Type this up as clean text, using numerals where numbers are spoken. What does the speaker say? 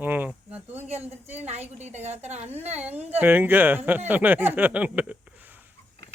இவன் தூங்கி எழுந்திருச்சு நாய்க்குட்டிகிட்ட கேட்கறான், அண்ணன் எங்க? எங்க? எங்க?